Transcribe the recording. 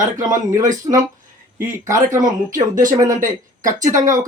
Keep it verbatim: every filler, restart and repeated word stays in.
కార్యక్రమాన్ని నిర్వహిస్తున్నాం. ఈ కార్యక్రమం ముఖ్య ఉద్దేశం ఏంటంటే ఖచ్చితంగా ఒక.